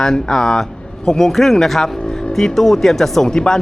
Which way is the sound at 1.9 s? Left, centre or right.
Left.